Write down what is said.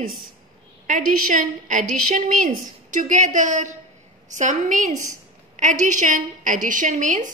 Addition. Addition means together. Sum means addition. Addition means